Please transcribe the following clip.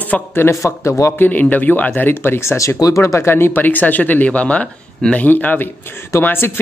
ફક્ત અને ફક્ત walk in interview આધારિત પરીક્ષા છે. કોઈપણ પ્રકારની પરીક્ષા છે તે લેવામાં નહીં આવે. તો માસિક.